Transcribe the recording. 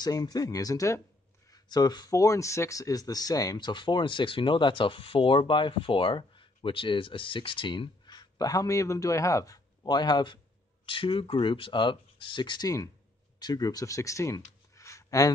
Same thing, isn't it? So if 4 and 6 is the same, so 4 and 6, we know that's a 4 by 4, which is a 16. But how many of them do I have? Well, I have two groups of 16. Two groups of 16. And